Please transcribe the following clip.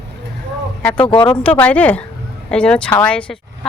এত গরম তো বাইরে, এই জন্য ছাওয়ায় এসে।